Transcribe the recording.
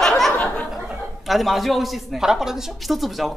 あ、でも味は美味しいですね。パラパラでしょ。一粒じゃ。